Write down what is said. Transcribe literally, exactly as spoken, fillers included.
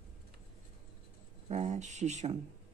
و ششم.